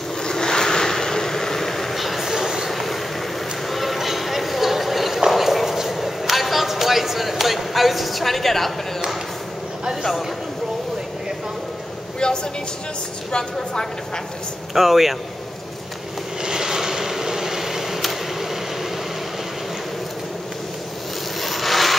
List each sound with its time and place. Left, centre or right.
0.2 s vehicle: centre
2.3 s vehicle: centre
2.7 s vehicle: centre
3.6 s clip-clop: centre
13.3 s a woman's voice: centre
14.7 s speech: centre
16.4 s a sound: centre
21.4 s rub: centre